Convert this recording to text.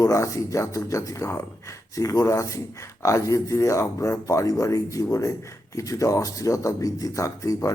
রাশি জাতক জাতিকা হন। সিংহ রাশি, আজকের দিনে আপনার পারিবারিক জীবনে কিছুটা অস্থিরতা বৃদ্ধি থাকতেই পারে।